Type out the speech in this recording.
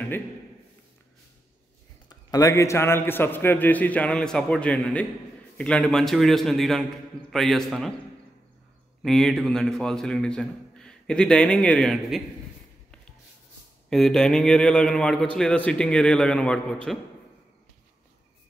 అండి. అలాగే ఛానల్కి సబ్స్క్రైబ్ చేసి ఛానల్ని సపోర్ట్ చేయండి అండి. ఇట్లాంటి మంచి వీడియోస్ నేను తీయడానికి ట్రై చేస్తాను. నీట్గా ఉందండి fall ceiling design. ఇది డైనింగ్ ఏరియా అండి. ఇది డైనింగ్ ఏరియా లాగానే వాడుకోవచ్చు, లేదా సిట్టింగ్ ఏరియా లాగానే వాడుకోవచ్చు.